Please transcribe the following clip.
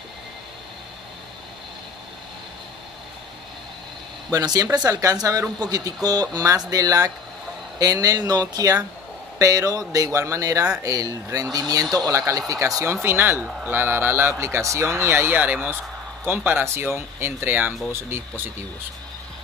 Bueno, siempre se alcanza a ver un poquitico más de lag en el Nokia, pero de igual manera el rendimiento o la calificación final la dará la aplicación y ahí haremos comparación entre ambos dispositivos.